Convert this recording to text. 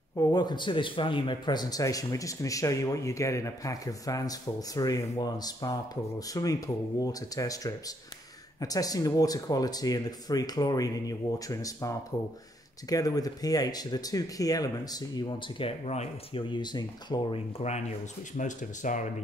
Well, welcome to this ValuMed presentation. We're just going to show you what you get in a pack of Vansful 3-in-1 spa pool or swimming pool water test strips. Now, testing the water quality and the free chlorine in your water in a spa pool, together with the pH, are the two key elements that you want to get right if you're using chlorine granules, which most of us are in the